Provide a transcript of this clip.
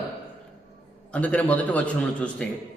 అందుకని మొదటి వచనంలో చూస్తే,